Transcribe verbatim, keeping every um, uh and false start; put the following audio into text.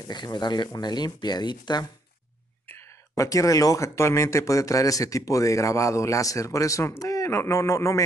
Déjenme darle una limpiadita. Cualquier reloj actualmente puede traer ese tipo de grabado láser, por eso eh, no, no, no, no me